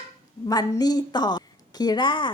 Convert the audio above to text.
มันนี่ต่อคีรา